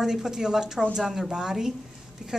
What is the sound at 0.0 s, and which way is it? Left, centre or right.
A woman's voice, centre.